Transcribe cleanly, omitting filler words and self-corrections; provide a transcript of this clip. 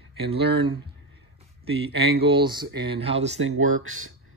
and learn the angles and how this thing works.